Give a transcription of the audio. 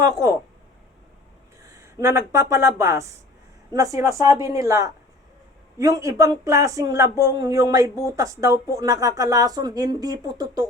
Ako na nagpapalabas na sinasabi nila yung ibang klaseng labong, yung may butas daw po nakakalason, hindi po totoo.